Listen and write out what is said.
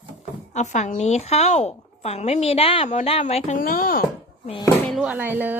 เอาฝั่งนี้เข้า ฝั่งไม่มีด้าม เอาด้ามไว้ข้างนอกแหมไม่รู้อะไรเล